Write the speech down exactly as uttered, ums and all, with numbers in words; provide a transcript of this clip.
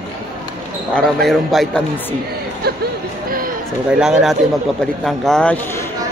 Para mayroong vitamin C. So, kailangan natin magpapalit ng cash.